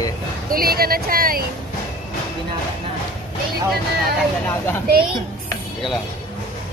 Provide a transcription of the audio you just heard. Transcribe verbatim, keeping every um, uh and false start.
Tuli ka na, Chay. Binata na. Tuli ka na. Dalaga. Thanks. Teka lang.